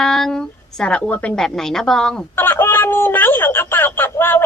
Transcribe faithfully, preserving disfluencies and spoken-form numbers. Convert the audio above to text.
งสระอัวเป็นแบบไหนนะบอง สระอัวมีไม้หันอากาศกับวอแห